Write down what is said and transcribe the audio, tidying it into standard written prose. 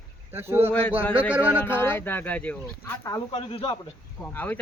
તો શું આખા ગામડો કરવાનો ખાવડો? ધાગા જેવો. આ ચાલુ કરી દીધું આપણે. આવી.